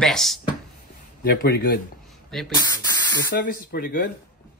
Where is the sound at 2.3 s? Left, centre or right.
Centre.